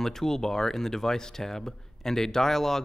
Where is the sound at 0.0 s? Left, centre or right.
Centre.